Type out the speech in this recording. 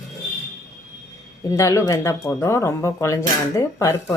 இந்த அளவு வெந்தால் போதும். ரொம்ப குழஞ்சா வந்து பருப்பு.